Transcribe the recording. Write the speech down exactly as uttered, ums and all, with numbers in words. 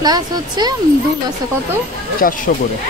Plus হচ্ছে দুল আছে কত? চারশো করে।